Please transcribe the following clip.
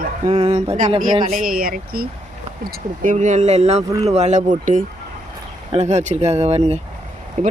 பார்த்தீங்களா ஃப்ரெண்ட்ஸ்? வலையை இறக்கி பிடிச்சி கொடுப்போம். எப்படி நல்லா எல்லாம் ஃபுல்லு வலை போட்டு அழகாக வச்சுருக்காங்க பாருங்க. இப்போ.